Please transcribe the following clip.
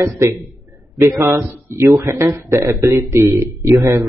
Thing, because you have the ability, you have.